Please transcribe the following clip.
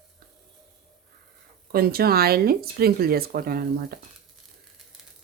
కొంచెం ఆయిల్ని స్ప్రింకిల్ చేసుకోవటం అనమాట.